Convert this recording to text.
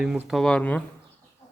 Yumurta var mı?